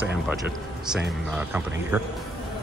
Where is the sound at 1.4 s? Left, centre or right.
Centre.